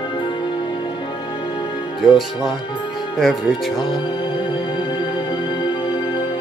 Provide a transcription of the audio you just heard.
Just like every child.